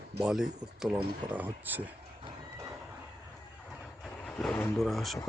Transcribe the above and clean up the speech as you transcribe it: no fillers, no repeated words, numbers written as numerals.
বালি উত্তোলন করা হচ্ছে। প্রিয় বন্ধুরা, সকাল।